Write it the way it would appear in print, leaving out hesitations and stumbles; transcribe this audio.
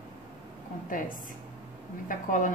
Acontece. Muita cola.